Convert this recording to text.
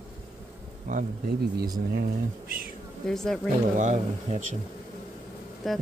A lot of baby bees in here, man. There's that rainbow. There's a lot of them hatching.